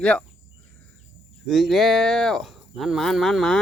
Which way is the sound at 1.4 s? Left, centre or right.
Centre.